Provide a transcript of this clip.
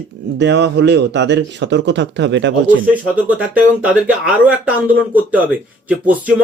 দেওয়া হলেও তাদের সতর্ক থাকতে হবে, এটা বলছেন? অবশ্যই সতর্ক থাকতে হবে এবং তাদেরকে আরো একটা আন্দোলন করতে হবে যে পশ্চিমবঙ্গ।